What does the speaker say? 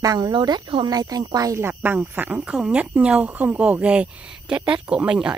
Bằng lô đất hôm nay Thanh quay là bằng phẳng, không nhấp nhô, không gồ ghề. Chất đất của mình ở